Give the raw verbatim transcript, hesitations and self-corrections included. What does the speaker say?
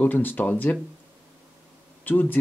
Go to install zip, choose zip.